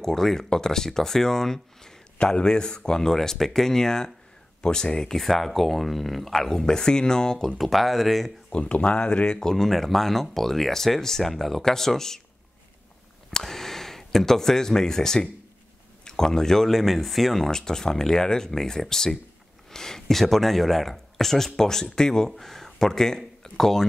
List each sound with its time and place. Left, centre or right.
0.0 s speech: centre
7.5 s speech: centre
8.5 s speech: left
13.3 s speech: centre